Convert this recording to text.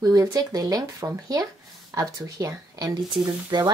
We will take the length from here up to here, and it is the